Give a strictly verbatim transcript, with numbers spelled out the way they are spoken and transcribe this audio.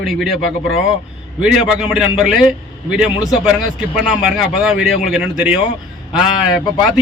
இன்னைக்கு வீடியோ பார்க்க போகிறோம். வீடியோ பார்க்க முடியும் நண்பர்களே, வீடியோ முழுசாக பாருங்கள், ஸ்கிப் பண்ணாமல் பாருங்கள். அப்போ தான் வீடியோ உங்களுக்கு என்னென்னு தெரியும். இப்போ பார்த்தீங்க.